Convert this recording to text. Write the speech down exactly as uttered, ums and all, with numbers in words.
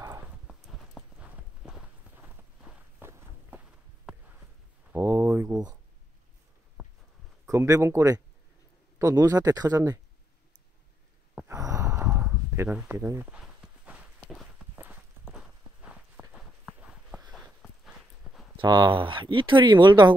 어이구, 금대봉골에 또 눈사태 터졌네. 아, 대단해, 대단해. 자, 이틀이 멀다 하고.